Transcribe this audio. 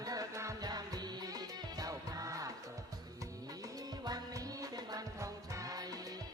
ฤกษ์งามยามดี เจ้าภาพสดสี วันนี้เป็นวันทองชัย